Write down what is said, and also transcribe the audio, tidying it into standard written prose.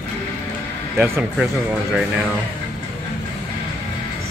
They have some Christmas ones right now.